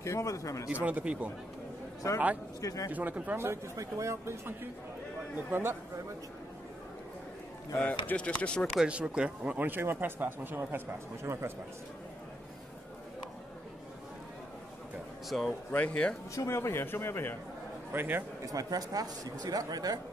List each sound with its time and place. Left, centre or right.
0.0 s speech: left
0.7 s speech: right
2.0 s speech: left
2.9 s speech: right
3.3 s speech: right
5.5 s speech: right
8.1 s speech: left
8.8 s speech: centre; by 10.8 s right
11.3 s speech: right
15.2 s speech: centre
15.7 s speech: centre
16.3 s speech: left
17.9 s speech: right
18.4 s speech: right